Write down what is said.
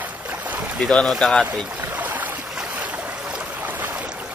Dito ka na magka-cottage.